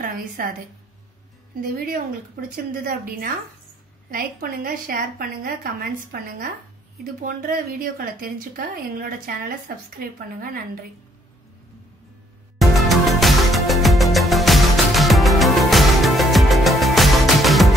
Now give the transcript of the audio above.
வீசாது. இந்த வீடியோ உங்களுக்கு பிடிச்சிருந்தது அப்படின்னா லைக் பண்ணுங்கள், ஷேர் பண்ணுங்கள், கமெண்ட்ஸ் பண்ணுங்கள். இது போன்ற வீடியோக்களை தெரிஞ்சுக்க எங்களோட சேனலை சப்ஸ்கிரைப் பண்ணுங்கள். நன்றி.